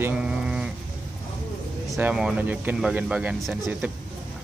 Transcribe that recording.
Saya mau nunjukin bagian-bagian sensitif.